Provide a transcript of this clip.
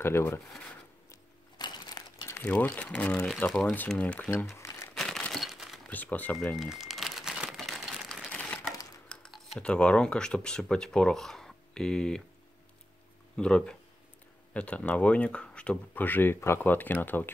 Калибра. И вот дополнительные к ним приспособления. Это воронка, чтобы сыпать порох и дробь. Это навойник, чтобы пыжи прокладки наталкивать.